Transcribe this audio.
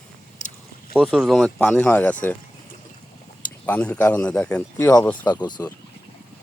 কচুর জমিতে পানি হয়ে গেছে, পানির কারণে দেখেন কি অবস্থা কচুর।